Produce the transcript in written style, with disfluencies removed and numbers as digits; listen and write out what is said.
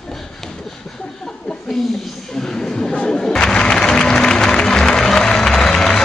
Benissimo.